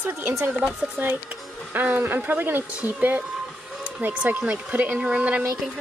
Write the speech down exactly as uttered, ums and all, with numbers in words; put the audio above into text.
This is what the inside of the box looks like. Um, I'm probably gonna keep it, like, so I can like put it in her room that I'm making her.